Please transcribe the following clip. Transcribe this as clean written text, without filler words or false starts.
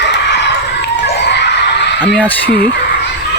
আমি আছি।